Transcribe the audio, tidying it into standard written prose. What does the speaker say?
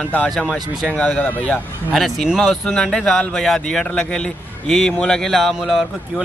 అంత ఆషామాషి విషయం కాదు కదా భయ్యా. ఆయన సినిమా వస్తుందంటే చాలు భయ్యా, థియేటర్లకు వెళ్ళి ఈ మూలకెళ్ళి ఆ మూల వరకు క్యూ.